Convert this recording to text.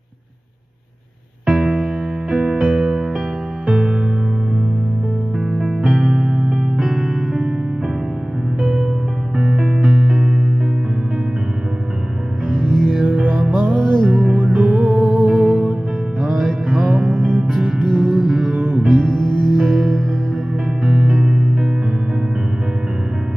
Here am I, O Lord, I come to do your will.